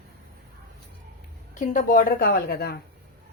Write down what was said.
కింద బార్డర్ కావాలి కదా.